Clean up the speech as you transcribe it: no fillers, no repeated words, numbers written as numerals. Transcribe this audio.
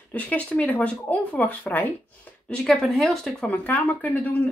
Dus gistermiddag was ik onverwachts vrij. Dus ik heb een heel stuk van mijn kamer kunnen doen.